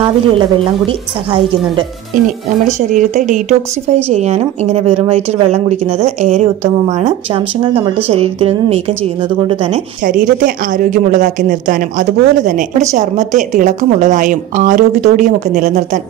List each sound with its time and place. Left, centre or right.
0.0 s speech: centre
2.9 s a woman's voice: right
10.4 s a woman's voice: right